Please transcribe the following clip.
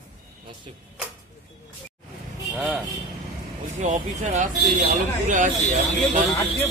হ্যাঁ, বলছি অফিসার আসছে, আলমপুরে আছে। আপনি।